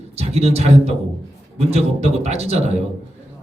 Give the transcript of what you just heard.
자기는 잘했다고 문제가 없다고 따지잖아요.